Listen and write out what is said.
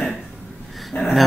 And